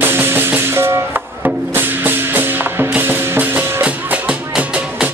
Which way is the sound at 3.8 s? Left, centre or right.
Centre.